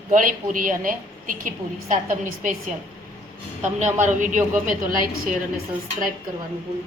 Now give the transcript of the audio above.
ગળી પૂરી અને તીખી પૂરી સાતમની સ્પેશિયલ. તમને અમારો વિડીયો ગમે તો લાઈક, શેર અને સબસ્ક્રાઈબ કરવાનું ભૂલતા.